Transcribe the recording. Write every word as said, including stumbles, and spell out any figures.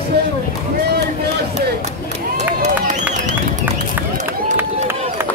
Troy Marcy.